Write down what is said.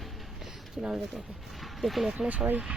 চলুন আমরা দেখুন এখানে সবাই।